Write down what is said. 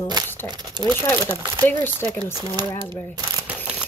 Stick. Let me try it with a bigger stick and a smaller raspberry.